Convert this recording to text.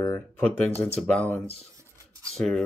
Put things into balance to